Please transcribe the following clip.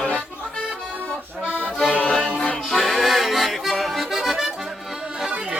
To mi się nie chwali.